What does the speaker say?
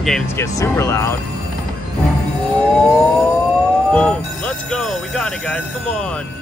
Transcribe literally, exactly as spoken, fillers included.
Games get super loud. Boom, let's go. We got it, guys. Come on.